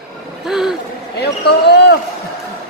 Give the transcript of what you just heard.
Ayok to!